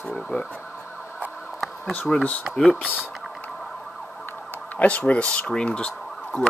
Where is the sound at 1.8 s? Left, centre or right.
Left.